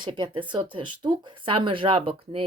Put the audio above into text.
500 штук, саме жабок, не.